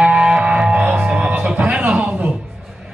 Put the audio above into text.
Herra Hannu.